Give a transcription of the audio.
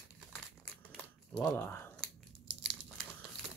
Voila.